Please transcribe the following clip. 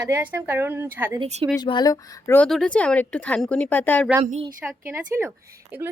ছাদে আসলাম কারণ ছাদে দেখছি বেশ ভালো রোদ উঠেছে। আমার একটু থানকুনি পাতা আর ব্রাহ্মী শাক কেনা ছিল, এগুলো।